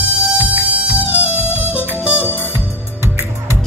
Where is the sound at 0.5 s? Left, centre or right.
Right.